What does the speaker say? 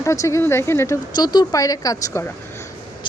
হচ্ছে কিন্তু দেখেন এটা চতুর পায়রে কাজ করা।